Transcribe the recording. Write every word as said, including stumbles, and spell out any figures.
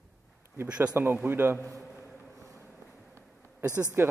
Liebe Schwestern und Brüder, es ist